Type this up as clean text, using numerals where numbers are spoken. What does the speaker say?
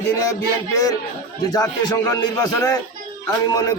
দিনে বিএনপির যে জাতীয় সংসদ নির্বাচনে আমি মনে।